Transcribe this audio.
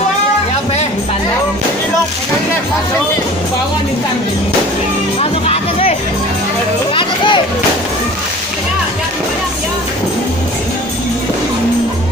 Siapa? Ini dong, masuk. Bawa nih ntar. Masuk ke atas, eh. Ke atas, eh.